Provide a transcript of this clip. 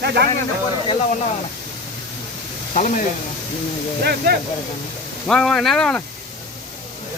எல்லாம் ஒன்றா வாங்க. தலைமை. வாங்க வாங்க, நேரம் வாங்க.